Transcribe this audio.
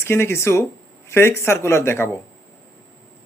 স্ক্রিনে কিছু fake circular দেখাবো।